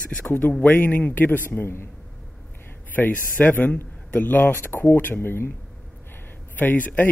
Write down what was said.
Is called the waning gibbous moon. Phase 7, the last quarter moon. Phase